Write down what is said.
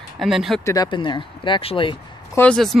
and then hooked it up in there. It actually closes